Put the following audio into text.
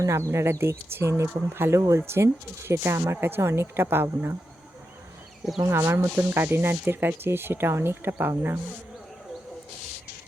আপনারা দেখছেন এবং ভালো বলছেন, সেটা আমার কাছে অনেকটা পাওনা এবং আমার মতন গার্ডেনারদের কাছে সেটা অনেকটা পাওনা।